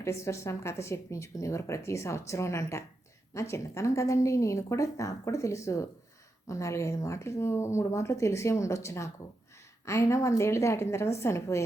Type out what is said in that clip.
వెంకటేశ్వర స్వామి కథ చెప్పించుకునేవారు ప్రతి సంవత్సరంనంట. నా చిన్నతనం కదండి, నాకు కూడా తెలుసు. 4-5 మాటలు 3 మాటలు తెలిసే ఉండొచ్చు నాకు. ఆయన 100 ఏళ్ళు దాటిన తర్వాత చనిపోయారు.